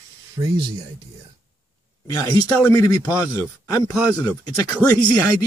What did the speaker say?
Crazy idea. Yeah, he's telling me to be positive. I'm positive. It's a crazy idea.